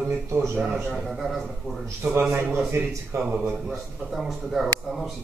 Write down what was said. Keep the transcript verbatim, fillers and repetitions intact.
Да, тоже нужны. Да, да, на разных уровнях. Чтобы она не перетекала в одну. Согласен. Потому что, да, в основном.